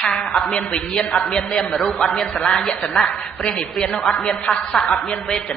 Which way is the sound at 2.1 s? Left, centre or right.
Centre.